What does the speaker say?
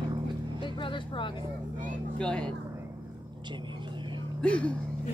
Big Brother's prerogative. Go ahead. Jamie over there.